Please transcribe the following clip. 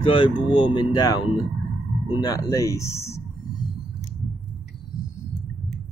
Global warming down on that lease.